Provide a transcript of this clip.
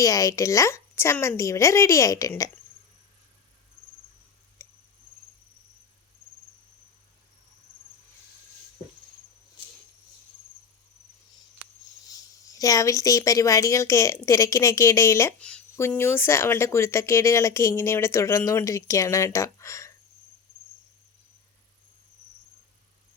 ആയിട്ടുള്ള ചമ്മന്തി ഇവിടെ റെഡി ആയിട്ടുണ്ട്. രാവിലത്തെ ഈ പരിപാടികൾക്ക് തിരക്കിനൊക്കെ ഇടയിൽ കുഞ്ഞൂസ് അവളുടെ കുരുത്തക്കേടുകളൊക്കെ ഇങ്ങനെ ഇവിടെ തുടർന്നുകൊണ്ടിരിക്കുകയാണ് കേട്ടോ.